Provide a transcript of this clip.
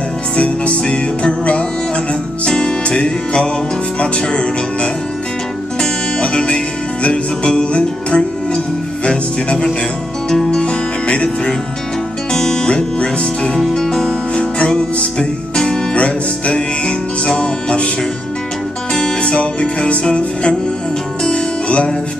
In a sea of piranhas, take off my turtleneck. Underneath there's a bulletproof vest you never knew and made it through. Red-breasted grosbeak, grass stains on my shirt. It's all because of her. Laugh.